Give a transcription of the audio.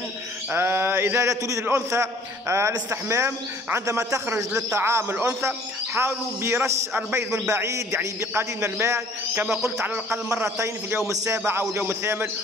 إذا لا تريد الأنثى الاستحمام عندما تخرج للطعام الأنثى، حاولوا برش البيض من بعيد، يعني بقليل من الماء كما قلت، على الأقل مرتين في اليوم السابع أو اليوم الثامن.